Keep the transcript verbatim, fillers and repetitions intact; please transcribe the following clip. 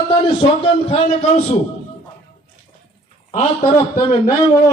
માતાની સોગંદ ખાઈને કહું છું, આ તરફ તમે નહીં વળો.